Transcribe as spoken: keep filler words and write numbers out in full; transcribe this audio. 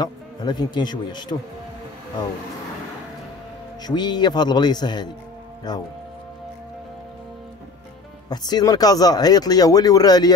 هنا فين كاين شوية، شفتوه؟ ها هو شوية في هاد البليصه هادي. ها هو واحد السيد من كازا عيط ليا، هو اللي وراه ليا.